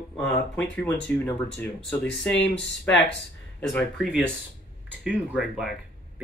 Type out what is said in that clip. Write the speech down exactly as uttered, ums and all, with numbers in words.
Uh, point three one two number two. So the same specs as my previous two Greg Black.